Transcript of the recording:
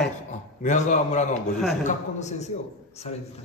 あ、宮川村のご出身。学校の先生をされてた。